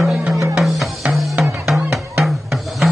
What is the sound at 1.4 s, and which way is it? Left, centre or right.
Music, centre.